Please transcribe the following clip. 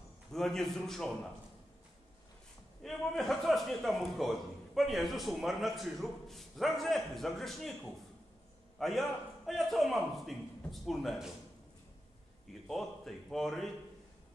Była niewzruszona. I mówię, a coś mnie tam obchodzi? Pan Jezus umarł na krzyżu za grzechy, za grzeszników. A ja co mam z tym wspólnego? I od tej pory